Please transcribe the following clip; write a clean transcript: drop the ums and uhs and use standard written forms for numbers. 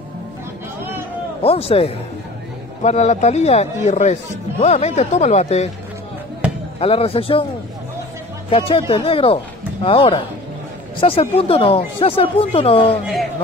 11 para la Talía y nuevamente toma el bate. A la recepción, Cachete, negro. Ahora, se hace el punto, no. Se hace el punto, no.